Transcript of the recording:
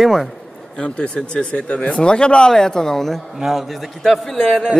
Hein, mano? Eu não tenho 160 mesmo. Você não vai quebrar a aleta não, né? Não, desde aqui tá filé, né?